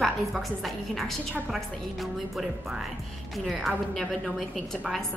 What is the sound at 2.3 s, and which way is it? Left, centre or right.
A woman's voice, centre.